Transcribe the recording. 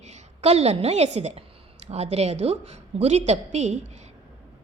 ಕಲ್ಲನ್ನು ಎಸೆದೆ. ಆದರೆ ಅದು ಗುರಿ ತಪ್ಪಿ.